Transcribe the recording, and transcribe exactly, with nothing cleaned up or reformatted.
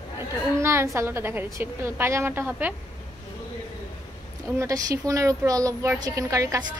এটা উন্না আর সালোয়ারটা দেখা দিচ্ছি। পাজামাটা হবে, উন্নাটা শিফনের উপর all over chicken curry কাজ।